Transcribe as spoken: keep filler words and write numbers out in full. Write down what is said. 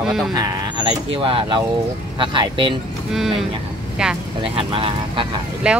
เราก็ต้องหาอะไรที่ว่าเราค้าขายเป็นอะไรเงี้ยครับ จ้ะ ก็เลยหันมาค้าขาย แล้ว